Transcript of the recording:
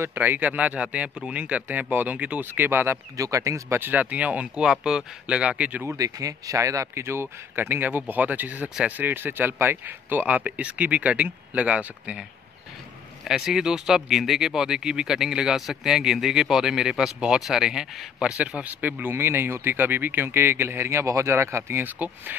Try करना चाहते हैं, प्रूनिंग करते हैं पौधों की, तो उसके बाद आप जो कटिंग्स बच जाती हैं उनको आप लगा के ज़रूर देखें, शायद आपकी जो कटिंग है वो बहुत अच्छी से सक्सेस रेट से चल पाए, तो आप इसकी भी कटिंग लगा सकते हैं। ऐसे ही दोस्तों आप गेंदे के पौधे की भी कटिंग लगा सकते हैं। गेंदे के पौधे मेरे पास बहुत सारे हैं, पर सिर्फ इस पर ब्लूमिंग नहीं होती कभी भी, क्योंकि गिलहरियाँ बहुत ज़्यादा खाती हैं इसको।